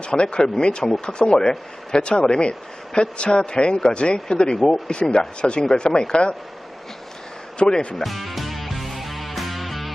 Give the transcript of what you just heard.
전액 할부 및 전국 탁송거래, 대차거래 및 폐차 대행까지 해드리고 있습니다. 자, 지금까지 썸마이카 조보정이었습니다.